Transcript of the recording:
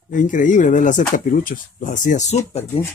Es increíble verla hacer capiruchos, los hacía súper bien.